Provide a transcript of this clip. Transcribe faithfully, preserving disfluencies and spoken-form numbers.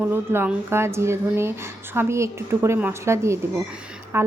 হলুদ, লঙ্কা, জিরে, ধনে সবই একটু একটু করে মশলা দিয়ে দেবো। আর।